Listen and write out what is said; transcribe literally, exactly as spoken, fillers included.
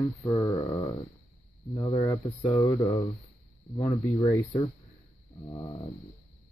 For uh, another episode of Wannabe Racer. Uh,